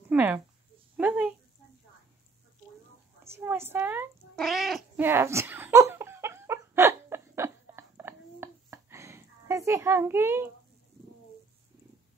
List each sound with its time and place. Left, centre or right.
0.1 s a sound: centre
0.9 s speech: centre
3.3 s cat: centre